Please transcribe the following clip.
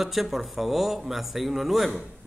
Noche, por favor, me hacéis uno nuevo.